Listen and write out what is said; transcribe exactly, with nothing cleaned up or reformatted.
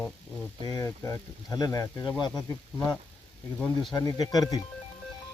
ते क- झालं नाही, त्याच्यामुळे आता ते पुन्हा एक दोन दिवसांनी ते करतील.